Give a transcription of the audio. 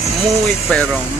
Muy pero